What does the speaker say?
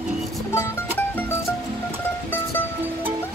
(no speech)